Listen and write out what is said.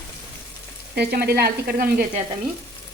त्याच्यामध्ये लाल तिखट घालून घेते आता मी.